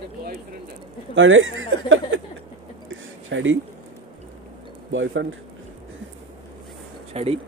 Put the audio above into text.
ആണ് ഷടി boy friend ഷടി.